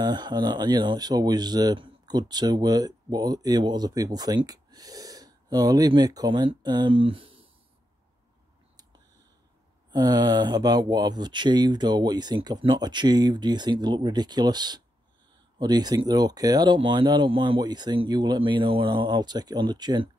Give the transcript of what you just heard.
And you know, it's always good to hear what other people think. So leave me a comment about what I've achieved or what you think I've not achieved. Do you think they look ridiculous? Or do you think they're okay? I don't mind. I don't mind what you think. You let me know and I'll take it on the chin.